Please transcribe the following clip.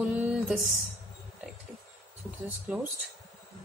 Pull this tightly. So this is closed.